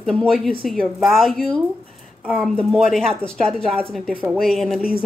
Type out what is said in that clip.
The more you see your value, the more they have to strategize in a different way, and it leaves